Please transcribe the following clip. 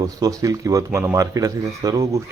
वस्तू असतील किंवा तुम्हाला मार्केट असेल, या सर्व गोष्टी.